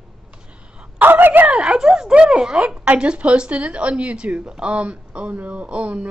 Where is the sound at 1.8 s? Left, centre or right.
Centre.